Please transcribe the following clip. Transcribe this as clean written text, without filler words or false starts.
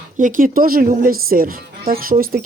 Які теж люблять сир. Так що ось такі.